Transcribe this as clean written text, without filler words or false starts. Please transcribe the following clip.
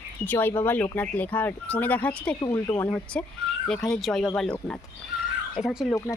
জয় বাবা লোকনাথ লেখা, ফোনে দেখাচ্ছে তো একটু উল্টো মনে হচ্ছে, লেখা আছে জয় বাবা লোকনাথ। এটা হচ্ছে লোকনাথ।